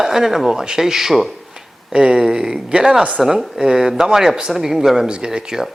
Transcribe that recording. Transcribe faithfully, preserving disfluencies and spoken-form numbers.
En önemli olan şey şu. E, gelen hastanın e, damar yapısını bir gün görmemiz gerekiyor.